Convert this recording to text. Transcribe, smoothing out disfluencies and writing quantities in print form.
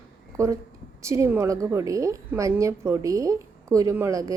കുറച്ചിരി മുളക് പൊടി, മഞ്ഞൾപ്പൊടി, കുരുമുളക്.